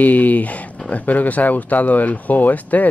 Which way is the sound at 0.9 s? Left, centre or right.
Left.